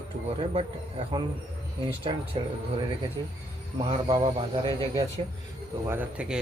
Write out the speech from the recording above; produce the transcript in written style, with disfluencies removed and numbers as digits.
একটু পরে, বাট এখন ইনস্ট্যান্ট ছেড়ে ধরে রেখেছি। মার বাবা বাজারে যে গেছে, তো বাজার থেকে।